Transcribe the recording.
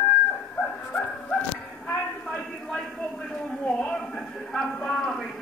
And my delightful little ward, a barbecue.